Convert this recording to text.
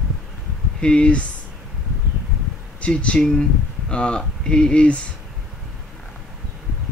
He is teaching, he is.